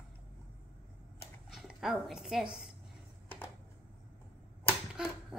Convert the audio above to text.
Oh, what's this?